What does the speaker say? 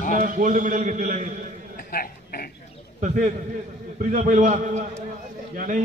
Gold medal घेतलेला आहे. तसेच प्रिजा पैलवान यानेही.